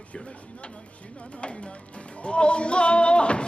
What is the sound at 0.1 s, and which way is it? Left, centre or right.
Music, left.